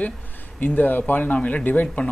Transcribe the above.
இந்த பாலினாமியலை டிவைட் பண்ண.